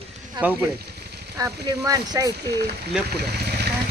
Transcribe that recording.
भाऊ कुठे? आपली माणसं आहे ती. लेक कुठे?